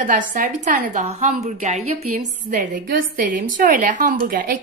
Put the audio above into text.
Arkadaşlar bir tane daha hamburger yapayım, sizlere de göstereyim. Şöyle hamburger.